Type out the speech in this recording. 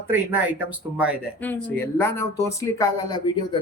ಹತ್ರ ಇನ್ನ ಐಟಮ್ಸ್ ತುಂಬಾ ಇದೆ. ಸೊ ಎಲ್ಲ ನಾವು ತೋರ್ಸ್ಲಿಕ್ಕೆ ಆಗಲ್ಲ ವಿಡಿಯೋದಲ್ಲಿ.